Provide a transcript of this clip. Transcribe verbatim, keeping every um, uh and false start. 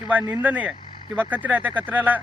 किंवा निंदणे आहे किंवा कचरा आहे, त्या कचऱ्याला.